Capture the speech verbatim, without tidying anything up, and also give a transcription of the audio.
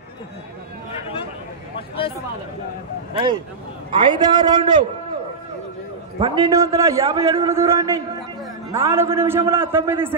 ఐదవ రౌండ్ పన్నెండు వందల యాభై అడుగుల దూరాన్ని నాలుగు నిమిషముల తొమ్మిది.